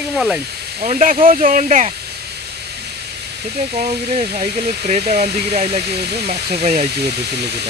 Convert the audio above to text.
ମଲାଣି। ଅଣ୍ଡା ଖାଉଛ ଅଣ୍ଡା? ସେଟା କ'ଣ କିରେ, ସାଇକେଲ ଟ୍ରେଟା ବାନ୍ଧିକିରି ଆଇଲା କି ବୋଧେ ମାଛ ପାଇଁ ଆଇଛି ବୋଧେ ସେ ଲୋକଟା।